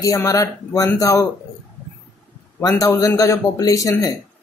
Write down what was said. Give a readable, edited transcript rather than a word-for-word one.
कि हमारा 1000 का जो पॉपुलेशन है।